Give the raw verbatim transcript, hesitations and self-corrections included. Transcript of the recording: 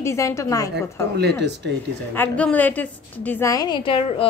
ডিজাইনটা নাই কোথাও, একদম লেটেস্ট এই ডিজাইন, একদম লেটেস্ট ডিজাইন। এটার।